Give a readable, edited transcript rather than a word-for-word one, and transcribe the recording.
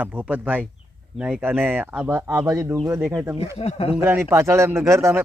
ભૂપતભાઈ નાઈક. અને આ બાજુ ડુંગરો દેખાય તમને, ડુંગરાની પાછળ એમનું ઘર. તમે.